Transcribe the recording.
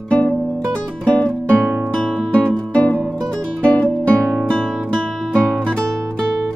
(no speech)